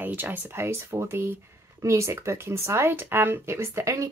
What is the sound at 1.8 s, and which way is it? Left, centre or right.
Speech, right.